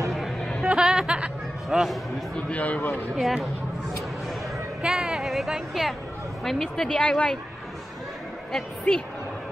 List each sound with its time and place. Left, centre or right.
0.1 s a sound: centre
0.6 s music: centre
2.3 s a man's voice: left
3.2 s speech: centre
4.8 s speech: centre
8.9 s a man's voice: left